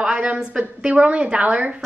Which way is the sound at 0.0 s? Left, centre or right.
Centre.